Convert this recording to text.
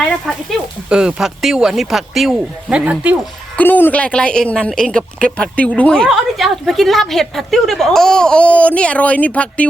นะผักอีติ้ว เออผักติ้วอ่ะนี่ผักติ้ว ไหนผักติ้ว ก็นู่นไกลๆเองนั่นเองก็เก็บผักติ้วด้วย อ๋อนี่จะเอาไปกินลาบเห็ดผักติ้วด้วยบ่ โอ้โอ้นี่อร่อยนี่ผักติ้ว